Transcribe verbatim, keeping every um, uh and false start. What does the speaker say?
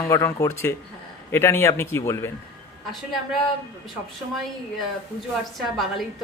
সংগঠন করছে, এটা নিয়ে আপনি কি বলবেন? আসলে আমরা সবসময় পুজো আর্চা বাঙালির।